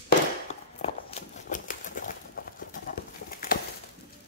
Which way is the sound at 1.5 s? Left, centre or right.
Left.